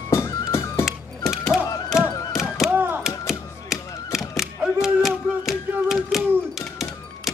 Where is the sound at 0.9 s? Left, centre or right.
Centre.